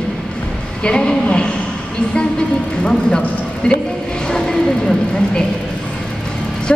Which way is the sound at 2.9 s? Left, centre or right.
Centre.